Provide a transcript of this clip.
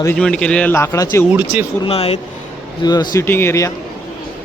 Arrangement केलेले आहे. लाकडाचे, वूडचे पूर्ण आहेत सिटिंग एरिया.